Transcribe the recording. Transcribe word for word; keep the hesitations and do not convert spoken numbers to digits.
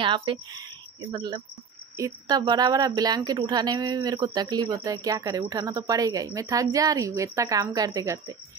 यहाँ पे मतलब इतना बड़ा बड़ा ब्लैंकेट उठाने में भी मेरे को तकलीफ होता है, क्या करें, उठाना तो पड़ेगा ही। मैं थक जा रही हूँ इतना काम करते करते।